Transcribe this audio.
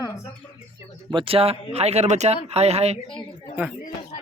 बच्चा, हाय कर बच्चा, हाय हाय. हा.